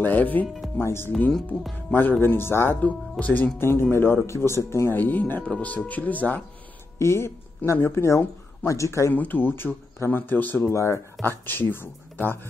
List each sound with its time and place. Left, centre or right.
0.0 s speech: left
1.3 s speech: centre
1.9 s speech: left
3.5 s speech: left
4.9 s speech: left
7.0 s speech: left
9.1 s speech: left
10.7 s speech: left
11.2 s speech: left